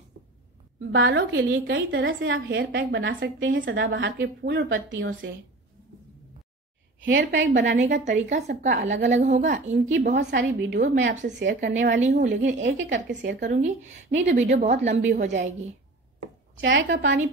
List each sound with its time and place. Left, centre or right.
0.7 s a woman's voice: right
2.6 s a woman's voice: right
2.9 s a woman's voice: right
7.0 s a woman's voice: right
8.0 s a woman's voice: right
9.9 s a woman's voice: right
11.4 s a woman's voice: right
12.6 s a woman's voice: right
13.4 s a woman's voice: right
16.6 s a woman's voice: right